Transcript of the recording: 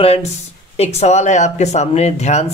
Friends, एक सवाल है आपके सामने, ध्यान।